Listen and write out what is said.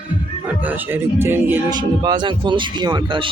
Arkadaşlar, Erik geliyor şimdi. Bazen konuşmuyorum arkadaşlar.